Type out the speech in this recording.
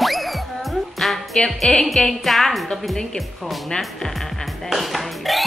อ่ะเก็บเองเก่งจังก็เป็นเรื่องเก็บของนะ ได้อยู่ได้อยู่